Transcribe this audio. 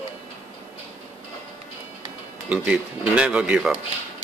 Indeed, never give up.